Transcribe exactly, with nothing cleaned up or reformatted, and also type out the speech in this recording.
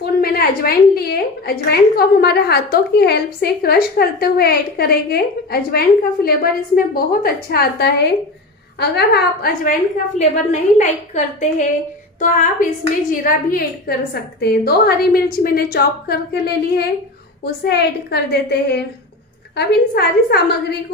Spoon मैंने अजवाइन लिए। अजवाइन को हम हमारे हाथों की हेल्प से क्रश करते हुए ऐड करेंगे। अजवाइन का फ्लेवर इसमें बहुत अच्छा आता है। अगर आप अजवाइन का फ्लेवर नहीं लाइक करते हैं तो आप इसमें जीरा भी ऐड कर सकते हैं। दो हरी मिर्च मैंने चॉप करके ले ली है, उसे ऐड कर देते हैं। अब इन सारी सामग्री को।